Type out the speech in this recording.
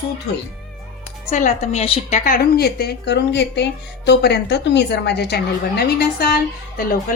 सूत होईल. चला तर मी या शिट्ट्या काढून घेते, करून घेते. तोपर्यंत तुम्ही जर माझ्या चॅनेलवर नवीन असाल तर लवकर.